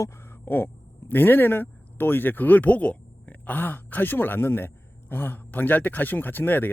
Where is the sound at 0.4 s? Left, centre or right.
Left.